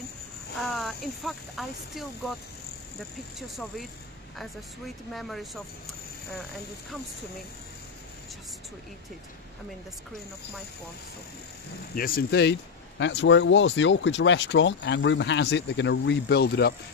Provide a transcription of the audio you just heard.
In fact, I still got the pictures of it as a sweet memories of, and it comes to me just to eat it. I mean, the screen of my phone, so beautiful. Yes, indeed. That's where it was, the Orchids restaurant, and rumour has it they're going to rebuild it up.